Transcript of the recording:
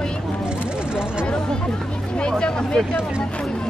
めちゃめちゃ。